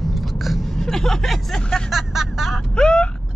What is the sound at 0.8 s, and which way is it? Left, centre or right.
Speech, centre.